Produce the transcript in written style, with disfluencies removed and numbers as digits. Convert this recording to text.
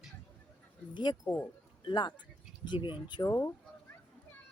W wieku lat 9.